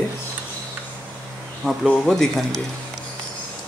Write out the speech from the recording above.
आप लोगों को दिखाएंगे।